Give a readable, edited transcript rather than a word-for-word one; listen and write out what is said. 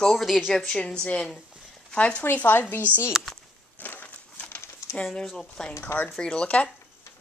Over the Egyptians in 525 BC. And there's a little playing card for you to look at.